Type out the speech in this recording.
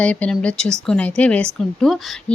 పెనంలో చూసుకొని అయితే వేసుకుంటూ.